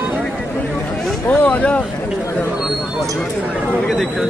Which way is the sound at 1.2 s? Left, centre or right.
Left.